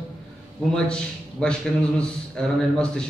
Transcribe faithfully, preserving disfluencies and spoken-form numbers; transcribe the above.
Bu maç başkanımız Erhan Elmastaş'ın